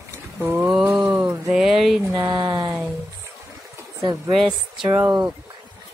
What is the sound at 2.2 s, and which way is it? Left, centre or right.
Speech, right.